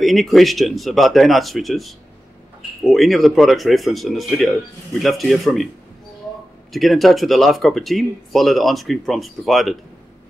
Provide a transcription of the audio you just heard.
Any questions about day-night switches or any of the products referenced in this video, we'd love to hear from you. To get in touch with the LifeCopper team, follow the on-screen prompts provided.